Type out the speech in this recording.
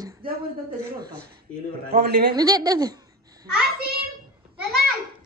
Qofli mee. Ni dadhabe. Asim. Dalal.